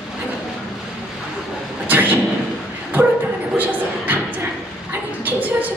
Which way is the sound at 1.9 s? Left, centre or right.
Right.